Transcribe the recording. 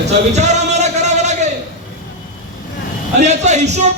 याचा विचार आम्हाला करावा लागेल आणि याचा हिशोब.